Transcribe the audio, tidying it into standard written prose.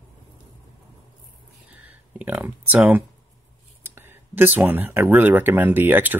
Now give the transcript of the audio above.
So this one, I really recommend the extra